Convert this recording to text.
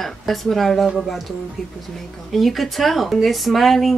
That's what I love about doing people's makeup. And you could tell when they're smiling.